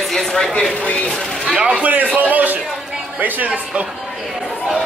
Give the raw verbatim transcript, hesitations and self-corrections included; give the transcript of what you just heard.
Yes, right there, queen. Y'all put it in slow motion. Make sure it's slow.